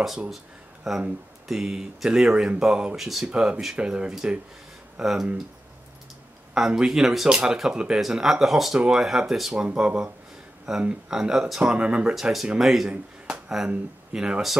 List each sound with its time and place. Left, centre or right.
0.8 s speech: centre
3.0 s speech: centre
3.3 s speech: centre
6.5 s speech: centre
12.2 s speech: centre